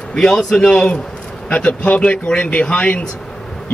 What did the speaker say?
We also know that the public were in behind.